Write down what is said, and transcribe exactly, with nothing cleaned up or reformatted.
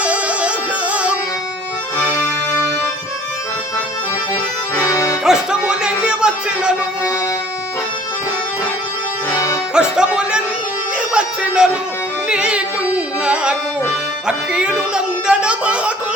కష్టములెన్ని వచ్చినను, కష్టములెన్ని వచ్చినను నీకు నాకు అక్కీడులందడబాటు.